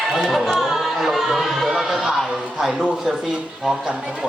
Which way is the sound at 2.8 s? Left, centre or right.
Centre.